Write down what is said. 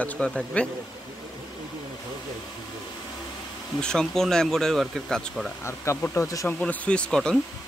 কাজ করা থাকবে, সম্পূর্ণ এমব্রয়ডারি ওয়ার্কের কাজ করা। আর কাপড়টা হচ্ছে সম্পূর্ণ সুইস কটন।